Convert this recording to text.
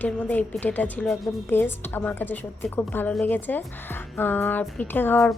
এর মধ্যে এই পিঠেটা ছিল একদম বেস্ট, আমার কাছে সত্যি খুব ভালো লেগেছে। আর পিঠে খাওয়ার।